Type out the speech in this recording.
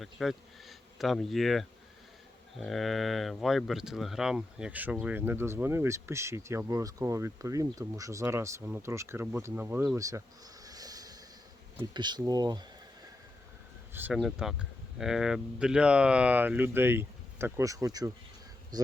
45. Там є Viber, Telegram. Якщо ви не дозвонились, пишіть, я обов'язково відповім, тому що зараз воно трошки роботи навалилося і пішло все не так. Для людей також хочу.